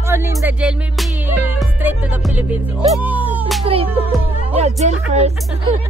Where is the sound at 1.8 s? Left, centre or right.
Centre.